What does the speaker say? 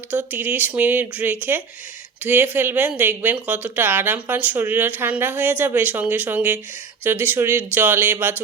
তো 30 মিনিট রেখে ধুয়ে ফেলবেন, দেখবেন কতটা আরাম পান, শরীরও ঠান্ডা হয়ে যাবে সঙ্গে সঙ্গে। যদি শরীর জ্বলে বা।